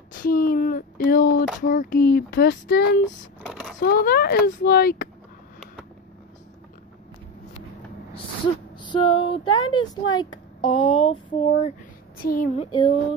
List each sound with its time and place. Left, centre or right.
0.3 s a child's voice: left
3.4 s a sound: centre
3.8 s a child's voice: left
8.7 s speech: centre
12.2 s a child's voice: left
12.5 s speech: left